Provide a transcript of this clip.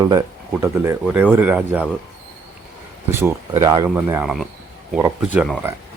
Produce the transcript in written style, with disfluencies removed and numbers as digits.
കൂട്ടത്തിലെ ഒരേ ഒരു രാജാവ് തൃശ്ശൂർ രാഗം തന്നെയാണെന്ന് ഉറപ്പിച്ചു തന്നെ പറയാം.